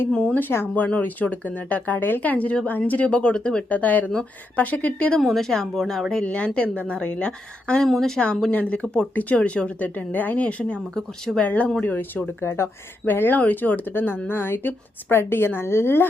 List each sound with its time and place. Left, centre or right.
0.1 s speech: centre
0.3 s a woman's voice: left
0.7 s speech: left
5.2 s speech: centre
7.9 s speech: centre
8.4 s speech: left
12.4 s speech: left
13.1 s a woman's voice: left